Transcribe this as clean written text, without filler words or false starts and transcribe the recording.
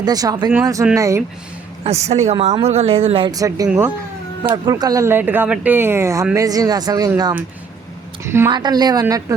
పెద్ద shopping malls ఉన్నాయి. అస్సలు ఇక మామూలుగా లేదు light setting. Purple colour light కాబట్టి అమేజింగ్, అసలు ఇంకా మాటలు లేవు అన్నట్టు.